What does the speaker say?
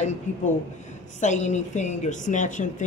People say anything or snatching things.